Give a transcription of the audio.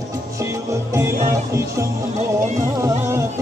Shiv Kailasi Shambhonath.